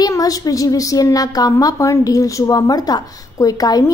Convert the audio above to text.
તેમજ પીજીવીસીએલના કામમાં પણ ઢીલ જોવા મળતા કોઈ કાયમી.